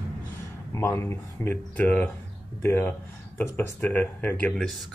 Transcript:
Man mit der das beste Ergebnis.